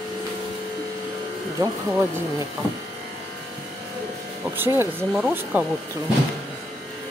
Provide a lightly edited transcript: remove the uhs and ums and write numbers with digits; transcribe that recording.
Идем к холодильникам. Вообще заморозка вот.